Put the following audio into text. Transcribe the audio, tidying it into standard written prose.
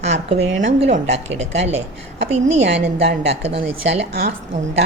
ആർക്ക് വേണമെങ്കിലും ഉണ്ടാക്കിയെടുക്കാം അല്ലേ. അപ്പോൾ ഇന്ന് ഞാൻ എന്താ ഉണ്ടാക്കുന്നതെന്ന് വെച്ചാൽ ആ.